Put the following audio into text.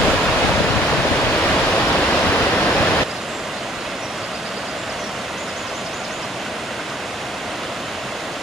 (no speech)